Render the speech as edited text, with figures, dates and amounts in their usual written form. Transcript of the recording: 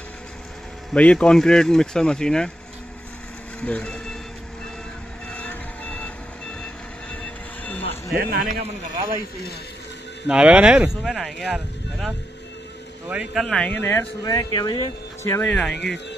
भाई ये concrete mixer machine है, देखो। नहर नहाने का मन कर रहा भाई, सही में। नहावेगा नहर? सुबह नहाएंगे यार, है ना? तो भाई कल नहाएंगे नहर सुबह क्या बजे, 6 बजे नहाएंगे।